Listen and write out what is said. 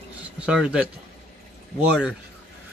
Sorry that water.